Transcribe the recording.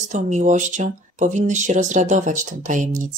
Miłością powinny się rozradować tą tajemnicą.